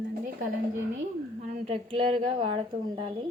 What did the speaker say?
అండి కలంజీని మనం రెగ్యులర్గా వాడుతూ ఉండాలి.